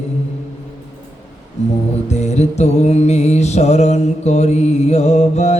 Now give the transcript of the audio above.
মোদের তুমি স্মরণ করিও।